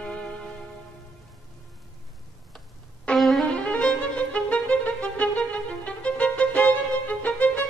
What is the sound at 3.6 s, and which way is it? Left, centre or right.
Violin, centre.